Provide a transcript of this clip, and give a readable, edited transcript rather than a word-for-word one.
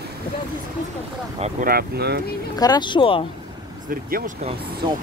Аккуратно. Хорошо. Смотри, девушка нам все.